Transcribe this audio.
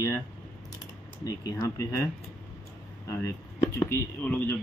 एक यहाँ पे है और एक, चूँकि वो लोग जब।